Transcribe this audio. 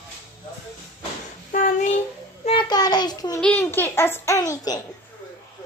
Mommy, Matt got ice cream. He didn't get us anything.